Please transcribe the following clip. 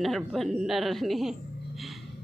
Bener-bener nih.